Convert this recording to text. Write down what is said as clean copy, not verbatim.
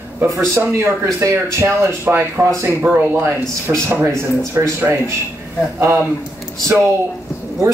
But for some New Yorkers, they are challenged by crossing borough lines for some reason. It's very strange. So we're